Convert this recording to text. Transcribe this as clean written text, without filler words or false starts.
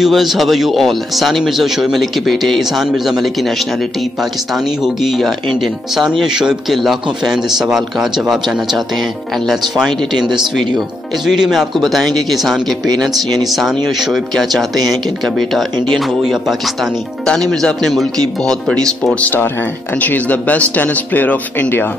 Viewers, how are you all? Sania Mirza और शोएब मलिक के बेटे इज़हान मिर्जा मलिक की नेशनैलिटी पाकिस्तानी होगी या इंडियन? सानिया शोएब के लाखों फैंस इस सवाल का जवाब जानना चाहते हैं and let's find it in this video। इस वीडियो में आपको बताएंगे कि इज़हान के पेरेंट्स यानी सानिया और शोएब क्या चाहते हैं कि इनका बेटा इंडियन हो या पाकिस्तानी। सानिया मिर्जा अपने मुल्क की बहुत बड़ी स्पोर्ट्स स्टार हैं and she is the best tennis player of India।